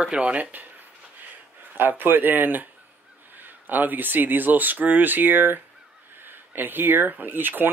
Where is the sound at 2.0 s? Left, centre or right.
Right.